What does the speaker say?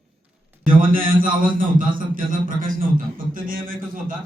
जेव्हा न्यायाचा आवाज नव्हता, सत्याचा प्रकाश नव्हता, फक्त नियम एकच होता.